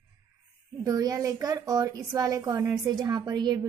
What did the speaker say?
डोरियाँ लेकर और इस वाले कॉर्नर से जहाँ पर ये